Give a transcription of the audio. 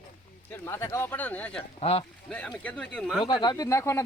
શેઠ, માથા ખાવા પડે ને હે શેઠ? હા. મેં અમે કીધું કે રોકા કાપી જ નાખવાના.